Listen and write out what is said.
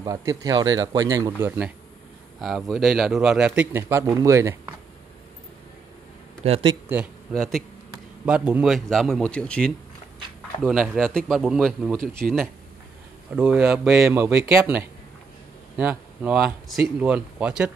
Và tiếp theo đây là quay nhanh một lượt này. Với đây là đôi loa Retic này, bát 40 này. Retic đây, Retic bát 40 giá 11,9 triệu. Đôi này Retic bát 40 11,9 triệu này. Đôi BMW kép này nhá, loa xịn luôn, quá chất.